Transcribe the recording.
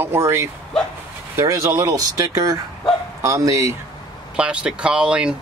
Don't worry, there is a little sticker on the plastic cowling.